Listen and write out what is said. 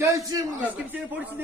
Şikayetçiyim bunlardan. Kimsenin polisi.